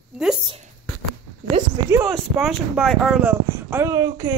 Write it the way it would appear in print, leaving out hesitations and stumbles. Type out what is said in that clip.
This video is sponsored by Arlo. Arlo can.